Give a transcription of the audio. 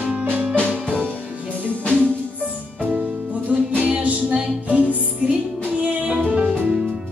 Я любить буду нежно, искренне.